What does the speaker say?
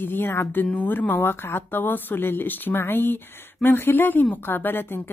شيرين عبد النور مواقع التواصل الاجتماعي من خلال مقابلة.